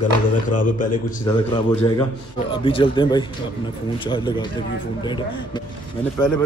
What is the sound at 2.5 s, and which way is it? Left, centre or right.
Speech, centre.